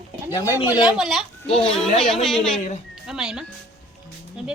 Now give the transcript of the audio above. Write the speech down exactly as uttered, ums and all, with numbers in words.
ยังไม่มีเลย หมดแล้ว โอ้โหแล้วยังไม่มีเลยนะ เอาใหม่มะ